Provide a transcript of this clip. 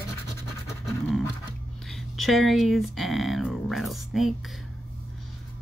Cherries and rattlesnake.